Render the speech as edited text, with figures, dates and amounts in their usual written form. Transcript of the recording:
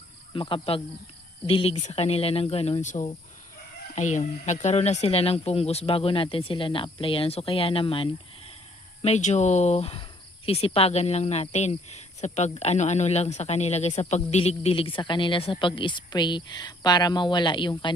Makapagdilig sa kanila ng ganun. So, ayun, nagkaroon na sila ng fungus bago natin sila na-applyan. So, kaya naman, medyo sisipagan lang natin sa pag ano-ano lang sa kanila guys, sa pagdilig-dilig sa kanila, sa pag-spray para mawala yung